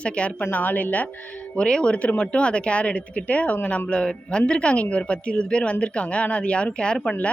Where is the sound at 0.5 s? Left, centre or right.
Left.